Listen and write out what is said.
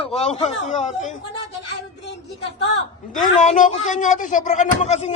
Wawa sa'yo, ate. Ko na, dahil ayaw bigay yung Gcash ko. Hindi, naano ako sa inyo, ate. Sobra ka naman kasi.